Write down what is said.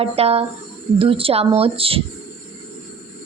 বাটা 2 চামচ।